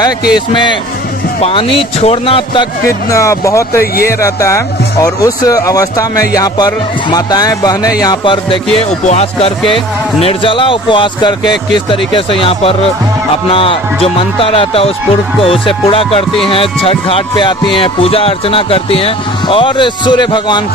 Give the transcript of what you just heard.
है कि इसमें पानी छोड़ना तक बहुत ये रहता है और उस अवस्था में यहाँ पर माताएं बहनें यहाँ पर देखिए उपवास करके, निर्जला उपवास करके किस तरीके से यहाँ पर अपना जो मनता रहता है उसे पूरा करती हैं, छठ घाट पे आती हैं, पूजा अर्चना करती हैं और सूर्य भगवान।